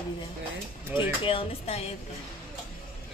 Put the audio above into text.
Video. Que dónde está Edgar.